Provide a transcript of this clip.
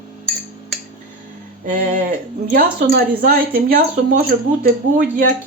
М'ясо нарізайте, м'ясо може бути будь-яке.